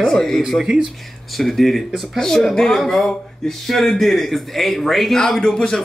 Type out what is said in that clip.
Like he's should have did it. It's a Should have did it, bro. You should have did it. Cause Reagan. I'll be doing push-ups.